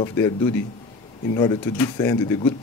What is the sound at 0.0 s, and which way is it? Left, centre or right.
Speech, centre.